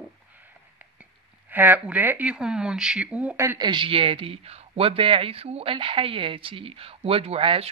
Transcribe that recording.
هؤلاء هم منشئو الأجيال وباعثو الحياة ودعاة.